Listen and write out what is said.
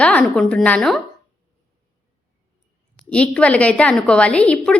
అనుకుంటున్నాను. ఈక్వల్గా అయితే అనుకోవాలి. ఇప్పుడు.